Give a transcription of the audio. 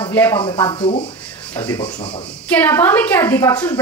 Βλέπαμε παντού. Αντίπαξους να πάμε. Και να πάμε και αντίπαξους.